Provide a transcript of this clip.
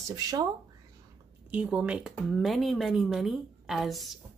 Shawl. You will make many, many, many as